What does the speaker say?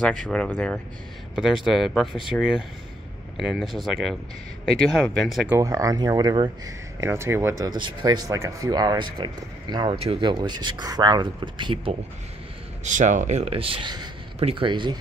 It's actually right over there. But there's the breakfast area. And then this is like a, they do have events that go on here or whatever. And I'll tell you what though, this place like a few hours, like an hour or two ago, was just crowded with people. So it was pretty crazy.